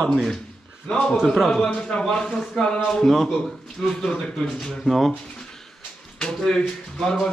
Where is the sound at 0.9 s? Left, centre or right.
Centre.